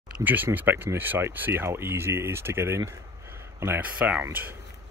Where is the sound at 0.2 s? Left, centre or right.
Centre.